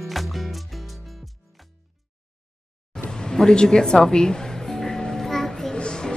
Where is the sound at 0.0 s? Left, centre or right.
Centre.